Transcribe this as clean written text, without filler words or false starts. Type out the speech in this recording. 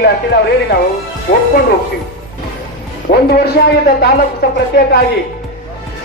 ಅಂತೇಳಿ ಅವ್ರು ಹೇಳಿ ನಾವು ಒಪ್ಕೊಂಡು ಹೋಗ್ತೀವಿ. ಒಂದು ವರ್ಷ ಆಗಿದೆ ತಾಲೂಕು ಸಹ ಪ್ರತ್ಯೇಕ ಆಗಿ.